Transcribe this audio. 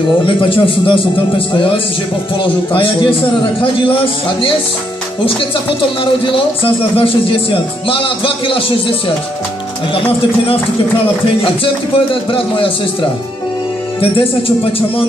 A me pačav, so o Del pesko vas. A ja verím, že Boh položil tam svoju ruku. Aj adjes sar arakhadžilas. A dnes, už keď sa potom narodilo, sas la 2,60. Mala 2 kila 60. A kamav te phenav tuke, phrala, pheňe. A chcem ti povedať, brat môj a sestra, Te desa čo pačamo